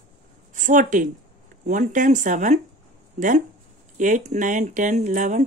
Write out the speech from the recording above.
14. 1 time 7, then 8, 9, 10, 11,